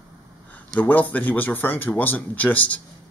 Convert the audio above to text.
The wealth that he was referring to wasn't just